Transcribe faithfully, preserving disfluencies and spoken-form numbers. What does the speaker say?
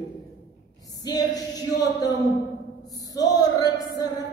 Всех счетом сорок сорок.